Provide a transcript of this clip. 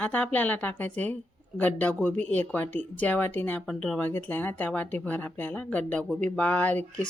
आता आपल्याला टाकायचे गड्डा गोबी एक वाटी. ज्या वाटीने आपण रवा घेतला आहे ना, त्या वाटीभर आपल्याला गड्डा गोबी बारीक.